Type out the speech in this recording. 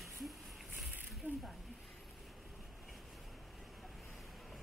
이 정도 아니야?